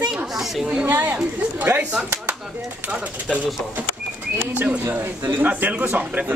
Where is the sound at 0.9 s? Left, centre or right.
Right.